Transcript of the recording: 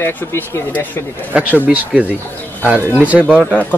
120 KG, 150 litre. 120 KG. আর নিচে বড়টা কত?